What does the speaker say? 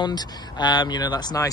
You know, that's nice.